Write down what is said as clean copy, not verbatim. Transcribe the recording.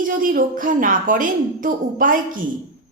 যদি রক্ষা না করেন তো উপায় কি?